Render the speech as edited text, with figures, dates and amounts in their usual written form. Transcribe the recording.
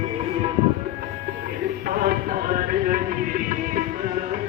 کرپا کر غریب۔